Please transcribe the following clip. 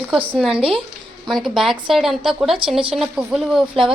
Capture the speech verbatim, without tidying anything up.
వస్తుందండి. మనకి back side అంతా కూడా చిన్న చిన్న పువ్వులు, ఫ్లవర్.